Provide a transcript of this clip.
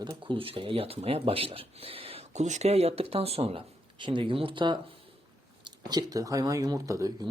Da kuluçkaya yatmaya başlar. Kuluçkaya yattıktan sonra şimdi yumurta çıktı, hayvan yumurtladı.